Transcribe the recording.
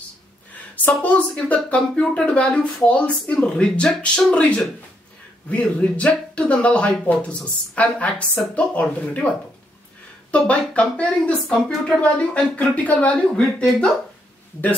Suppose if the computed value falls in rejection region, we reject the null hypothesis and accept the alternative hypothesis. So by comparing this computed value and critical value, we take the